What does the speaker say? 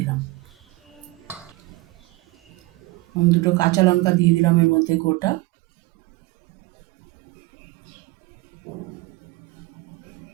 দিলাম। দুটো কাঁচা লঙ্কা দিয়ে দিলাম এর মধ্যে গোটা।